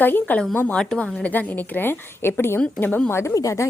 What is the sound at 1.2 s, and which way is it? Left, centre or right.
A woman's voice, left.